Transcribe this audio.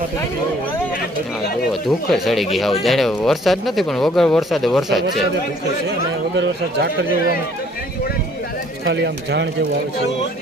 હા, જુઓ, ધુખે સડી ગઈ હાવ. જાણે વરસાદ નથી પણ વગર વરસાદે વરસાદ છે. વરસાદે ધુખે છે અને વગર વરસાદ ઝાકર જેવું આમ ખાલી આમ ઝાણ જેવું આવે છે.